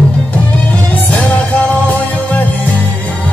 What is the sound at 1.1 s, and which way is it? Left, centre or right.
Music, left.